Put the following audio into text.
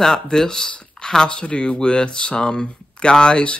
That this has to do with some guys.